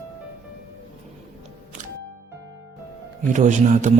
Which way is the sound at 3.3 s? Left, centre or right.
Right.